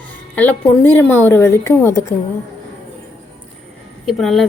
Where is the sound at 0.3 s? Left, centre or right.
Centre.